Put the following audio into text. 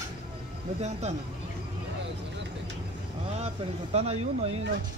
¿No es de Santana? Ah, pero en Santana hay uno ahí, ¿no?